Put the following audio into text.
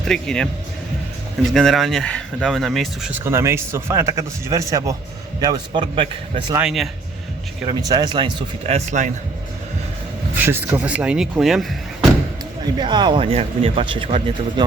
Elektryki, nie? Więc generalnie pedały na miejscu, wszystko na miejscu. Fajna taka dosyć wersja, bo biały Sportback w S-Line, czy kierownica S-Line, sufit S-Line. Wszystko w S-Line'iku, nie? No i biała, nie? Jakby nie patrzeć, ładnie to wygląda.